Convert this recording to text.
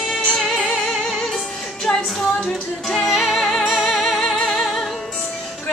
Drives daughter to dance.